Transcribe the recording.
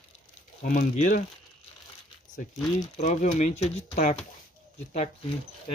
Uma mangueira. Isso aqui provavelmente é de taco, de taquinho.